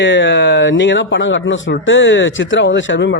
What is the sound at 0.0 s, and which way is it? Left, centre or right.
A man's voice, left.